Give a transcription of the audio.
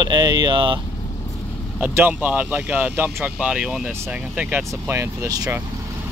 A dump body, like a dump truck body on this thing. I think that's the plan for this truck.